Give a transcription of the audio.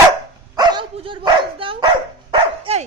দাও পুজোর বোনাস দাও। এই।